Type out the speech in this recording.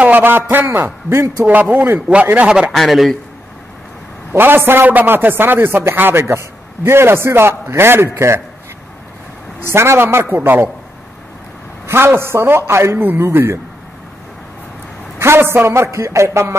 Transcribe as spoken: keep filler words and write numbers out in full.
Labaatanna bintu labuunin waa ina habar caanaley. Laba sana u dhammaatay, sanadii saddexaaday gasho. Geela sida haalibkaa sanada markuu dhalo hal sano a ilmuhu nuugaya, hal sano markii ay dhamma.